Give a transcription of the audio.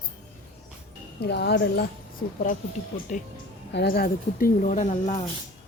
இங்கே ஆடெல்லாம் சூப்பராக குட்டி போட்டு அழகாக அது குட்டிங்களோட நல்லா.